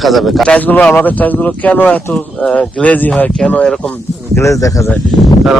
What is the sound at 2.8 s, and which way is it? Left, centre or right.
Speech, left.